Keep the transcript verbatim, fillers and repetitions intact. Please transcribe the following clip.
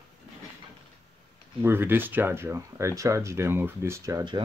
with this charger. I charge them with this charger.